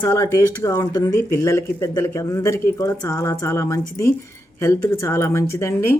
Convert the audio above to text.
చాలా టేస్ట్గా ఉంటుంది. పిల్లలకి పెద్దలకి అందరికీ కూడా చాలా చాలా మంచిది, హెల్త్కి చాలా మంచిదండి.